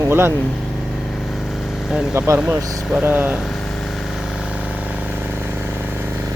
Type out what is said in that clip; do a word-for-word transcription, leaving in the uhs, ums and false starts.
Ulan. Ayan, ka-farmers, para.